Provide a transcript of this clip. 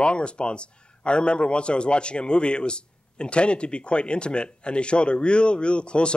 Wrong response. I remember once I was watching a movie, it was intended to be quite intimate, and they showed a real, real close-up.